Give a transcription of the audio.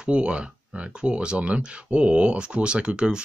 Quarters on them. Or, of course, I could go